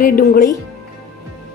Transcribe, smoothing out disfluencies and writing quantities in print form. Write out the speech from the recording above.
ડુંગળી.